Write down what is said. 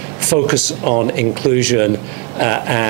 Focus on inclusion.